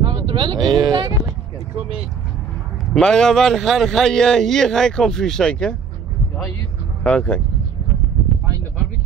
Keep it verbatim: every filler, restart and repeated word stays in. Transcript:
Gaan we terwijl ik Hey, eh, Ik kom mee. Maar uh, waar ga, ga je hier ga je koffie steken? Ja, hier. Oké. Ah, in de barbecue.